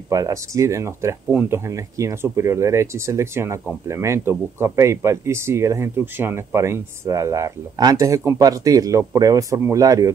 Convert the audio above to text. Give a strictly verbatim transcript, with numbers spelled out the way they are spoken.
Haz clic en los tres puntos en la esquina superior derecha y selecciona Complemento, busca PayPal y sigue las instrucciones para instalarlo. Antes de compartirlo, prueba el formulario.